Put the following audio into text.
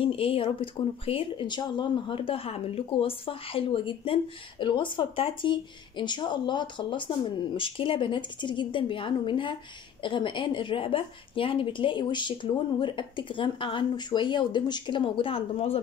إيه؟ يا رب تكونوا بخير ان شاء الله. النهارده هعمل لكم وصفه حلوة جدا. الوصفة بتاعتي ان شاء الله تخلصنا من مشكلة بنات كتير جدا بيعانوا منها، غمقان الرقبة. يعني بتلاقي وشك لون ورقبتك غامقه عنه شوية، ودي مشكلة موجودة عند معظم.